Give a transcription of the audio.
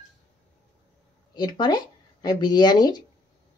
এরপরে আমি বিরিয়ানির।